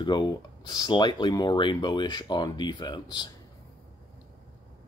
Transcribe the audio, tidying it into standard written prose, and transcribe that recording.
To go slightly more rainbowish on defense.